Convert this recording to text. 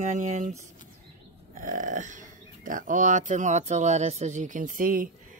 Onions. Got lots and lots of lettuce, as you can see.